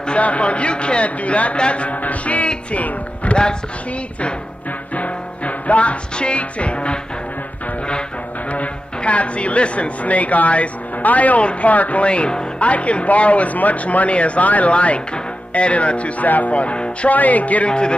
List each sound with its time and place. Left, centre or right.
0.1 s speech: left
2.4 s music: left
4.9 s music: left
8.5 s speech: left
17.1 s speech: left
17.6 s speech: left